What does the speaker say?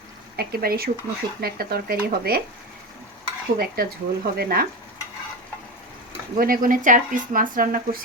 একেবারে শুকনো শুকনো একটা তরকারি হবে, খুব একটা ঝোল হবে না। গনে গনে 4 পিস মাছ রান্না করছি।